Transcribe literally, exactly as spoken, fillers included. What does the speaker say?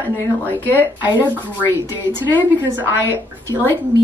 And I didn't like it. I had a great day today because I feel like me